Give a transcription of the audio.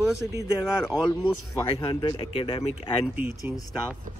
University, there are almost 500 academic and teaching staff.